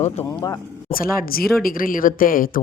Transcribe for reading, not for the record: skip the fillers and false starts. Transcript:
ತುಂಬ ಒಂದ್ಸಲ 0 ಡಿಗ್ರಿಲಿರುತ್ತೆ.